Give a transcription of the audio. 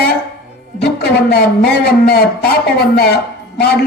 ದುಃಖವನ್ನ, ನೋವನ್ನ, ತಾಪವನ್ನ.